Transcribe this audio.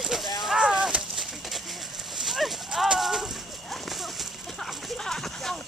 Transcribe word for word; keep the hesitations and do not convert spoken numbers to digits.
Slow down.